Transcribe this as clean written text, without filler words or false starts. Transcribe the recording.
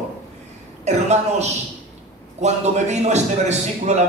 Hermanos, cuando me vino este versículo a la